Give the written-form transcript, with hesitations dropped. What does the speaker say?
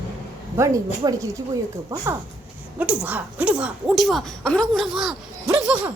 വാ, നമുക്ക് പഠിക്കിലേക്ക് പോയി വെക്കാം. വാ, ഇങ്ങോട്ട് വാ, ഇങ്ങോട്ട് വാ, ഓടി വാ, നമ്മുടെ കൂടെ വാ, ഇവിടെ വാ.